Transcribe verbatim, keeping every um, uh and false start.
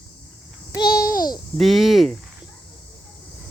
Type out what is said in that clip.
B. D.